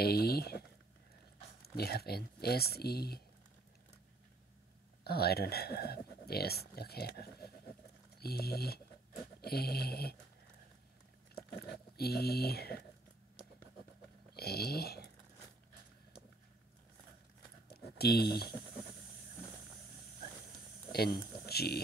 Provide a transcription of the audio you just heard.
A. Do you have N? S E. Oh, I don't have S. Okay. E A E A D N G.